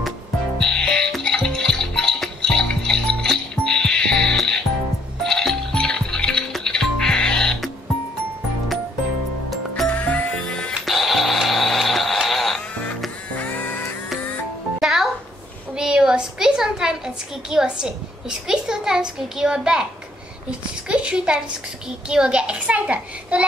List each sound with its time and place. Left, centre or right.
0.6 s music: centre
5.2 s coin: centre
6.5 s music: centre
9.8 s music: left
10.3 s music: centre
13.3 s music: left
14.8 s music: centre
15.7 s a sound: centre
22.1 s a child's voice: centre